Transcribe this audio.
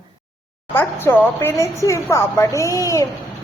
বাবা চপ এনেছে, বাবারে।